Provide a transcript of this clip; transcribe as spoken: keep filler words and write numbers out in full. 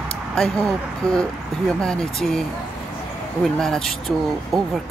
I hope uh, humanity will manage to overcome.